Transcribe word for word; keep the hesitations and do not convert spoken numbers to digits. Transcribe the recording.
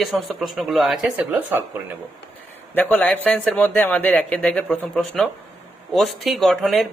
যে সমস্ত প্রশ্নগুলো আছে সেগুলো সলভ করে নেব। দেখো, লাইফ সায়েন্সের মধ্যে আমাদের একের দাগের প্রথম প্রশ্ন, অস্থি গঠনের।